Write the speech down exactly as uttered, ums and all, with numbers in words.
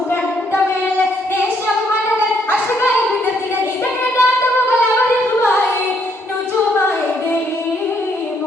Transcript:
കണ്ടമേലെ ദേശം മലകൾ അശകായി വിടർത്തിട ഇതകടാത്ത മുകൾ അവരുമായി നുജുമായി.